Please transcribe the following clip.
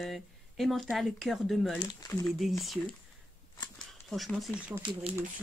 Emmental cœur de meule, il est délicieux. Franchement, c'est jusqu'en février aussi.